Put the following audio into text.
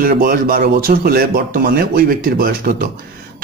বয়স 12 বছর হলে বর্তমানে ওই ব্যক্তির বয়স কত?